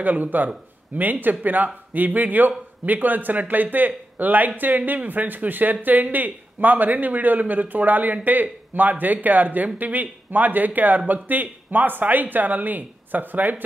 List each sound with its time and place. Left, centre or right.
0.0 s a man's voice: right